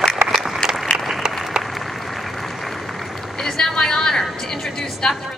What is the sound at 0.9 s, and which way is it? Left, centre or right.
Applause, centre.